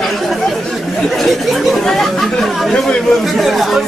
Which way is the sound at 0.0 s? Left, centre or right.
Centre.